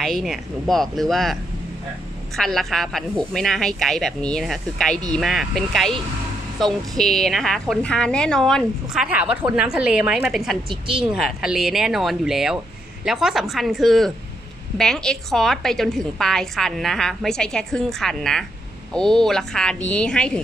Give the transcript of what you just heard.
ด์เนี่ยหนูบอกเลยว่า คันราคา1,600ไม่น่าให้ไกด์แบบนี้นะคะ คือไกด์ดีมาก เป็นไกด์ทรงเคนะคะ ทนทานแน่นอน ลูกค้าถามว่าทนน้ำทะเลไหมมันเป็นคัน jigging ค่ะ ทะเลแน่นอนอยู่แล้ว แล้วข้อสำคัญคือ blank X cross ไปจนถึงปลายคันนะคะ ไม่ใช่แค่ครึ่งคันนะ โอ้ ราคานี้ให้ถึง